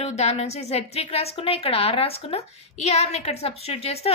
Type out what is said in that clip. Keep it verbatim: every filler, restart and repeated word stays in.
దాని నుంచి జెడ్ త్రీకి రాసుకున్నా, ఇక్కడ ఆర్ రాసుకున్నా, ఈ ఆర్ని ఇక్కడ సబ్స్టిట్యూట్ చేస్తే.